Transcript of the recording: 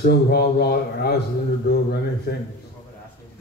Srila Prabhupada asked me to do many things.